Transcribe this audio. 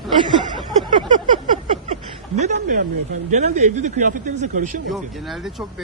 Neden beğenmiyor efendim? Genelde evde de kıyafetlerinize karışıyor mu? Yok, genelde çok.